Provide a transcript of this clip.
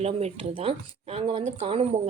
Kilometre தான். நாங்கள் வந்து காணும் பொங்கல்.